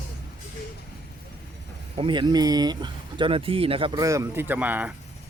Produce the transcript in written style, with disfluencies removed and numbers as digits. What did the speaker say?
ผมเห็นมีเจ้าหน้าที่นะครับ เริ่มที่จะมา